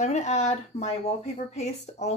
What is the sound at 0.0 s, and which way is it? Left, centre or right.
A woman's voice, left.